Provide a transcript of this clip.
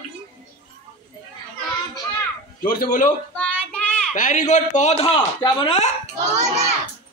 जोर से बोलो। वेरी गुड, पौधा। क्या बना? पौधा।